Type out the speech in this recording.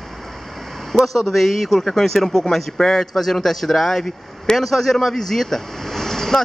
Gostou do veículo, quer conhecer um pouco mais de perto, fazer um test drive, apenas fazer uma visita. Nós